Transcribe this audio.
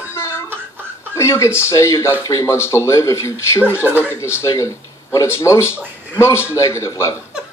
Well, you could say you got 3 months to live if you choose to look at this thing on its most negative level.